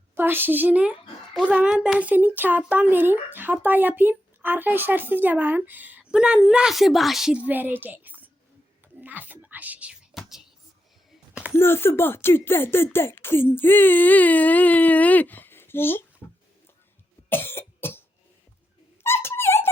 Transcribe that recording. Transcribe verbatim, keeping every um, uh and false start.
Bahşişini o zaman ben senin kağıttan vereyim. Hatta yapayım. Arkadaşlar siz de bakın. Buna nasıl bahşiş vereceğiz? Nasıl bahşiş vereceğiz? Nasıl bahşiş vereceksin?